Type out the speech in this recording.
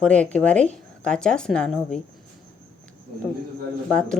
পরে একেবারেই কাঁচা স্নান হবে। তো বাথরুম।